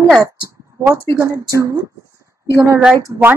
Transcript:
Left, what we're gonna do, we're gonna write 1.